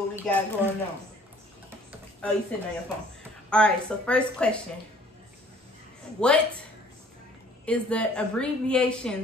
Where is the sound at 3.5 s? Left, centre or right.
Centre.